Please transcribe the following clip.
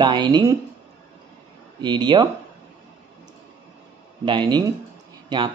Dining area, dining. यहाँ।